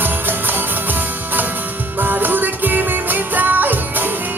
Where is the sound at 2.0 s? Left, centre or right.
Right.